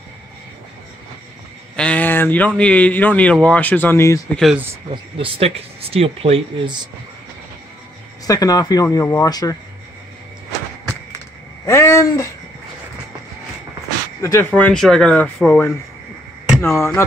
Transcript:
And you don't need a washers on these because the stick steel plate is thick enough. You don't need a washer. And the differential I gotta throw in. No, not